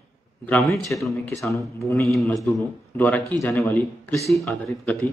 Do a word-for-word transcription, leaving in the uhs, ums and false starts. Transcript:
ग्रामीण क्षेत्रों में किसानों, भूमिहीन मजदूरों द्वारा की जाने वाली कृषि आधारित गति।